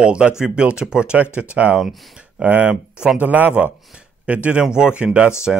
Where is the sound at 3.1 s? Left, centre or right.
Right.